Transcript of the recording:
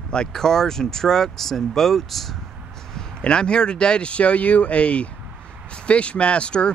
Like cars and trucks and boats. And I'm here today to show you a Fishmaster.